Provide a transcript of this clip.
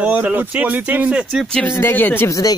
और कुछ polythene, chips देखिए, चिप्स।